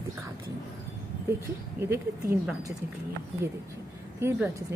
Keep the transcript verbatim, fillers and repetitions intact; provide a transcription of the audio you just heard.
दिखाती हूँ। देखिए, ये देखिए तीन ब्रांचेस निकली हैं, ये देखिए तीन ब्रांचेस।